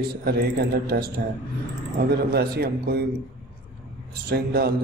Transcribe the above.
इस अरे के अंदर टेस्ट है। अगर वैसे ही हम कोई स्ट्रिंग डाल।